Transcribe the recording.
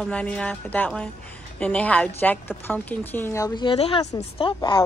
$12.99 for that one. Then they have Jack the Pumpkin King over here. They have some stuff out.